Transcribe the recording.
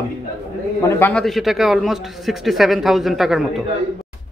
মানে বাংলাদেশি টাকা অলমোস্ট 67,000 টাকার মতো।